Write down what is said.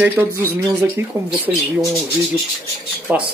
Todos os ninhos aqui, como vocês viram em um vídeo passado.